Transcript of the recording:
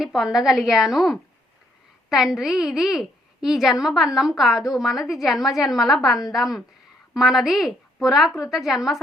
పొందగలిగాను. తండ్రి, ఇది ఈ జన్మబంధం కాదు, మనది జన్మజన్మల బంధం. మనది పురాకృత జన్మ.